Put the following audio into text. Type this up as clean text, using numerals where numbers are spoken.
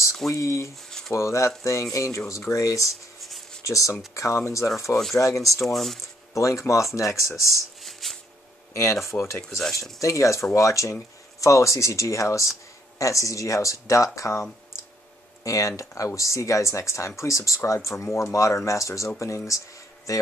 Squee, foil that thing, Angel's Grace, just some commons that are foil, Dragonstorm, Blink Moth Nexus, and a foil Take Possession. Thank you guys for watching. Follow CCG House at ccghouse.com, and I will see you guys next time. Please subscribe for more Modern Masters openings. They